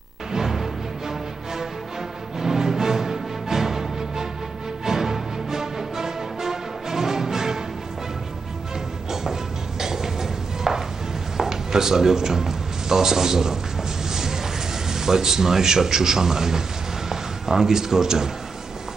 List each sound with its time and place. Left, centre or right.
0.3 s music: centre
9.1 s a sound: centre
17.1 s speech: centre